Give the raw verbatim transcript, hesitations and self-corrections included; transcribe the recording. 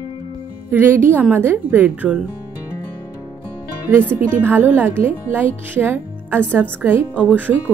Ready আমাদের bread role. রেসিপিটি ভালো লাগলে লাইক, শেয়ার আর সাবস্ক্রাইব অবশ্যই করুন।